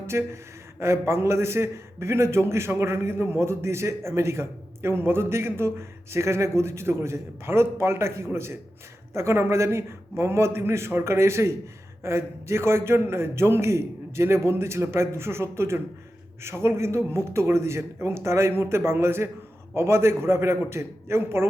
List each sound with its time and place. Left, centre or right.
0.1 s a man's voice: right